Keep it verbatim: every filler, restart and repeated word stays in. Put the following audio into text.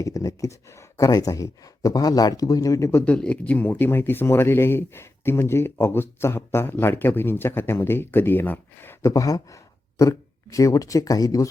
तर नक्कीच करायचं आहे. तर पहा, लाडकी बहीण योजनेबद्दल एक जी मोठी माहिती समोर आलेली आहे ती म्हणजे ऑगस्टचा हप्ता लाडक्या बहिणींच्या खात्यामध्ये कधी येणार? तर पहा, तर शेवटचे काही दिवस.